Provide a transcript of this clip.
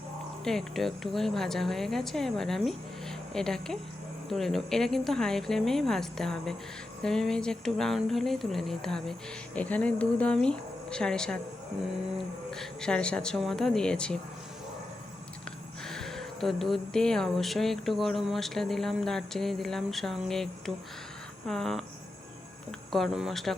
তো একটু একটু করে ভাজা হয়ে গেছে। এবার আমি এটাকে তুলে নেব। এটা কিন্তু হাই ফ্লেমেই ভাজতে হবে, ফ্লেমে যে একটু ব্রাউন হলেই তুলে নিতে হবে। এখানে দুধ আমি 750 মতো দিয়েছি। তো দুধ দিয়ে অবশ্যই একটু গরম মশলা দিলাম, দারচিনি দিলাম, সঙ্গে একটু গরম মশলা।